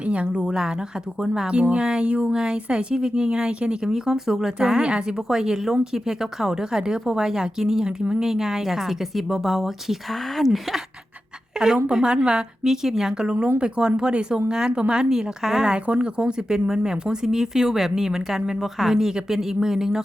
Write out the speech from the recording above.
อิหยังหรูหราเนาะค่ะทุกคนว่าบ่ กินง่ายอยู่ง่ายใช้ชีวิตง่ายๆแค่นี้ก็มีความสุขแล้วจ้าช่วงนี้อาจสิบ่ค่อยเห็นลงคลิปเฮ็ดกับข้าวเด้อค่ะเด้อเพราะว่าอยากกินอิหยังที่มันง่ายๆค่ะอยากสิกระซิบเบาๆว่าขี้คร้าน อารมณ์ประมาณว่ามีคลิปหยังก็ลงๆไปก่อนพอได้ส่งงานประมาณนี้ล่ะค่ะหลายๆคนก็คงสิเป็นเหมือนแหม่มคงสิมีฟีลแบบนี้เหมือนกันแม่นบ่ค่ะมื้อนี้ก็เป็นอีกมื้อหนึ่งเนาะ